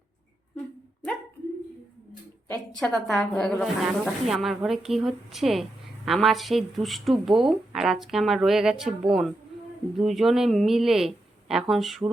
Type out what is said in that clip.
ইচ্ছা তা হয়ে গেল। জানো কি আমার ঘরে কি হচ্ছে? আমার সেই দুষ্টু বউ আর আজকে আমার রয়ে গেছে বোন, দুজনে মিলে এখন শুরু।